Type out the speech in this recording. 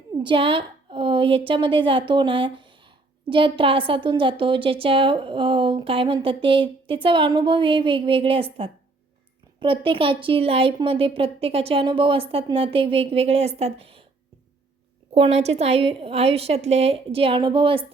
ज्या याच्यामध्ये जातो ना, ज्या त्रासातून जातो, ज्याच्या काय म्हणतात ते, त्याचा अनुभव हे वेगवेगळे असतात. प्रत्येकाची लाईफमध्ये प्रत्येकाचे अनुभव असतात ना, ते वेगवेगळे असतात. कोणाचेच आयुष्यातले जे अनुभव असतात.